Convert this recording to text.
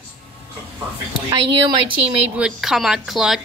I knew my teammate would come out clutch.